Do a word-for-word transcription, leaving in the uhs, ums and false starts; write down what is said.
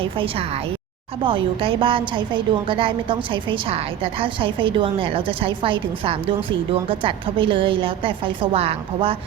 ไฟฉาย ถ้าบ่ออยู่ใกล้บ้านใช้ไฟดวงก็ได้ไม่ต้องใช้ไฟฉาย แต่ถ้าใช้ไฟดวงเนี่ยเราจะใช้ไฟถึง สาม ดวง สี่ ดวงก็จัดเข้าไปเลย แล้วแต่ไฟสว่าง เพราะว่า